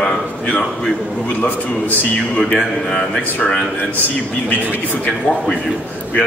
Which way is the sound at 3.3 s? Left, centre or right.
Left.